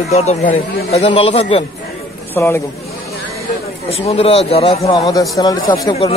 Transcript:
দরদাম জানি। ভাইজান ভালো থাকবেন, আসসালামু আলাইকুম। দর্শক বন্ধুরা, যারা এখন আমাদের চ্যানেলটি সাবস্ক্রাইব করেন।